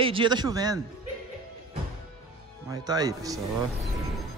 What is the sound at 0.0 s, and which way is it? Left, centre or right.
Speech, centre.